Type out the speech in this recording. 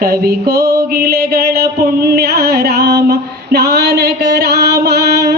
ಕವಿ ಕೋಗಿಲೆಗಳ ಪುಣ್ಯ ರಾಮ ನಾನಕ ರಾಮ.